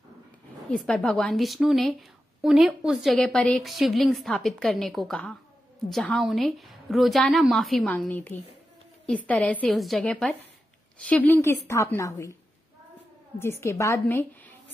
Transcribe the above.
इस पर भगवान विष्णु ने उन्हें उस जगह पर एक शिवलिंग स्थापित करने को कहा, जहां उन्हें रोजाना माफी मांगनी थी। इस तरह से उस जगह पर शिवलिंग की स्थापना हुई, जिसके बाद में।